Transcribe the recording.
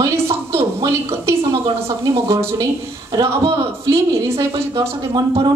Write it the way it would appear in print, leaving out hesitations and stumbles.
मैले सक्दो, मैले कतिसम्म गर्न सक्ने म गर्छु नै। र अब फिल्म हेरिसकेपछि दर्शकले मन पराउनु।